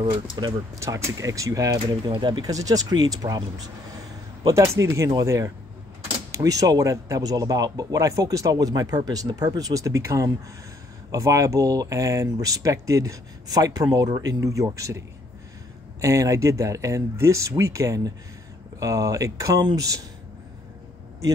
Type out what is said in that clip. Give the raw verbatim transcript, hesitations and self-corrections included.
Whatever toxic ex you have and everything like that, because it just creates problems. But that's neither here nor there. We saw what I, that was all about. But what I focused on was my purpose, and the purpose was to become a viable and respected fight promoter in New York City. And I did that. And this weekend, uh, it comes, you